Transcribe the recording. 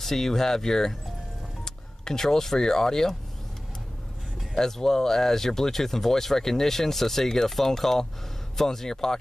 See, you have your controls for your audio, as well as your Bluetooth and voice recognition. So say you get a phone call, phone's in your pocket.